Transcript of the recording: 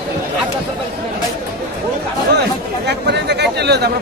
একবারে।